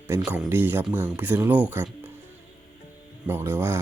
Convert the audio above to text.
เป็นของดีครับเมืองพิษณุโลกครับ บอกเลยว่า